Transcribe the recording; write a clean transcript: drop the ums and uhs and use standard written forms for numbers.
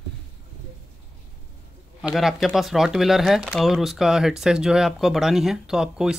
अगर आपके पास रॉटवीलर है और उसका हेड साइज जो है आपको बढ़ानी है तो आपको इस